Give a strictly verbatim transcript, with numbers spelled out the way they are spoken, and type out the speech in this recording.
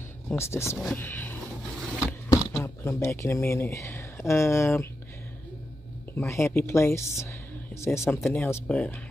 What's this one? I'll put them back in a minute. Um, my happy place. It says something else, but